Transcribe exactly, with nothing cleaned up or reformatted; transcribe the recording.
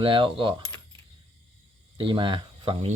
แล้วก็ ตีมาฝั่งนี้